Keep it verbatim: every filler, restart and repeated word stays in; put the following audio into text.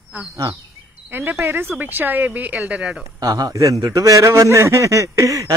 ആ എന്റെ പേര് സുഭിക്ഷ എ ബി എൽഡരാഡോ. ആഹാ, ഇത് എന്തിട്ട് പേരാ വന്നേ?